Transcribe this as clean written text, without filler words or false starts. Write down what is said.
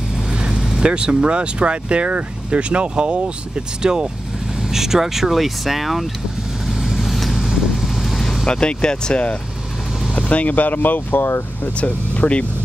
There's some rust right there. There's no holes. It's still structurally sound. I think that's a thing about a Mopar. It's a pretty